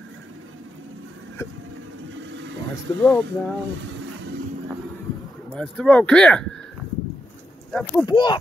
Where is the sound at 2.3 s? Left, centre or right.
Right.